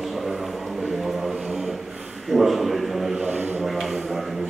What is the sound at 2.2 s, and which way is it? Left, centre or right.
Speech, centre.